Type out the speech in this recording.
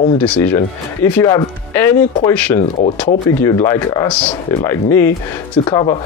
Decision. If you have any questions or topic you'd like us, like me, to cover,